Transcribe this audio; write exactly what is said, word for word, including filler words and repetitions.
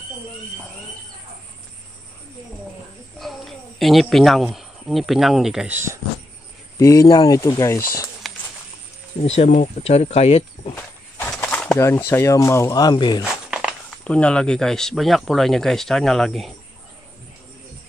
Ini pinang, ini pinang nih guys. Pinang itu guys. Ini saya mau cari kait dan saya mau ambil. Tunya lagi guys, banyak pula ini guys, tanya lagi.